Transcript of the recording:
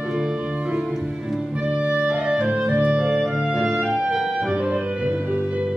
(no speech)